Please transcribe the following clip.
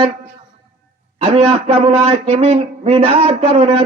আমি আহকামুল হাকিমিন বিনা কারণে।